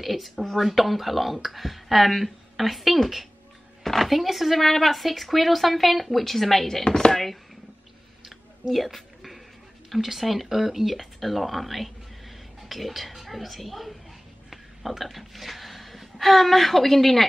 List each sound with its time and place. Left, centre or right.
0.0 s speech: centre
3.8 s a sound: centre
4.1 s speech: centre
6.8 s speech: left
7.1 s speech: centre
8.7 s a sound: centre
9.8 s speech: centre